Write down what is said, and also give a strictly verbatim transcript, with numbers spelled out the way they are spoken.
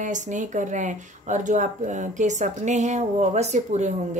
हैं, स्नेह कर रहे हैं और जो आपके सपने हैं वो अवश्य पूरे होंगे।